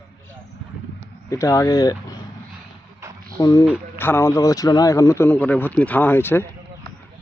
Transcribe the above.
এটা আগে কোন থানার অন্তর্গত ছিল না, এখন নতুন করে ভূতনি থানা হয়েছে।